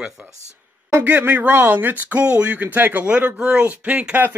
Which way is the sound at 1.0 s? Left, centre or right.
Right.